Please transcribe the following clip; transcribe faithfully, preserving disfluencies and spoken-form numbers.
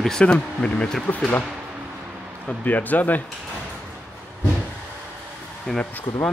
Sedem milimetrov profila. Odbijač zadaj je nepoškodovan.